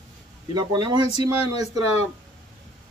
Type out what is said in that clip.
Y la ponemos encima de nuestra